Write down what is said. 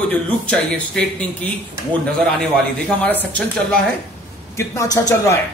जो लुक चाहिए स्ट्रेटनिंग की वो नजर आने वाली। देखा हमारा सेक्शन चल रहा है, कितना अच्छा चल रहा है।